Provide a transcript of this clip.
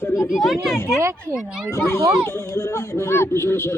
দেখে না, ওই দেখো।